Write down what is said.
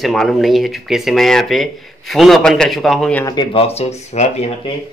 से मालूम नहीं है, चुपके से मैं यहाँ पे फ़ोन ओपन कर चुका हूँ। यहाँ पे बॉक्स वॉक्स सब यहाँ पे।